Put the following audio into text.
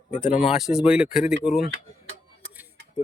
मित्रांनो, अशीच बैल खरेदी करून.